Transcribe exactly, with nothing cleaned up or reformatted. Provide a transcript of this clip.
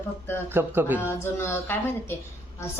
फक्त कपकपीत. अजून काय म्हणते ते.